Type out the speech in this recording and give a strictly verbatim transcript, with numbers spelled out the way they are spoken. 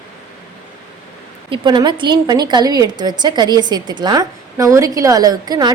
இப்போ நம்ம க்ளீன் பண்ணி கழுவி எடுத்து வச்ச கறியை சேர்த்துக்கலாம். நான் ஒரு கிலோ அளவுக்கு நாட்டு.